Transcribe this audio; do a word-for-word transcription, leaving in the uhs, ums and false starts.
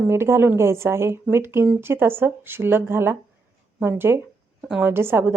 मीठ घालून घ्यायचं आहे. मीठ किंचित असं शिल्लक घाला, म्हणजे जे साबुदाणा.